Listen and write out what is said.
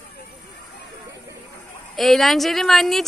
Eğlenceli mi anneciğim?